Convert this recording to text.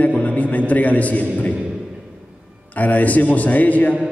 Con la misma entrega de siempre. Agradecemos a ella.